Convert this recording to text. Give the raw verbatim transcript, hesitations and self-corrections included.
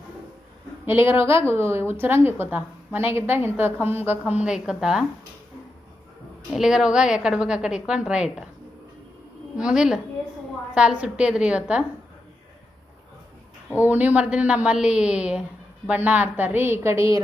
ಎಲ್ಲಿಗಾರ ಹೋಗಾಗ ಹುಚ್ಚರಂಗೆ ಇಕ್ಕೋತ. ಮನ್ಯಾಗಿದ್ದಾಗ ಇಂಥ ಖಮ್ಗ ಖಮ್ಗ ಇಕ್ಕೋತಾಳ. ಎಲ್ಲಿಗಾರ ಹೋಗಾಗ ಯಾಕಡೆ ಬೇಕು ಆ ಕಡೆ ಇಕ್ಕೊಂಡು ರೈಟ್. ಹೌದಿಲ್ಲ? ಸಾಲು ಸುಟ್ಟಿ ಅದ್ರಿ ಇವತ್ತು. ಹುಣ್ಣಿಮೆ ಮರ್ದಿನ ನಮ್ಮಲ್ಲಿ ಬಣ್ಣ ಆಡ್ತಾರೆ ರೀ ಈ ಕಡೆ.